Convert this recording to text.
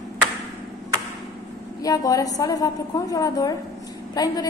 E agora é só levar pro congelador pra endurecer.